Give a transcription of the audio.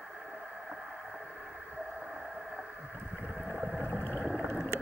(no speech)